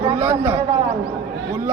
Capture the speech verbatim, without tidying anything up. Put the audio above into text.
কল্যাণদা।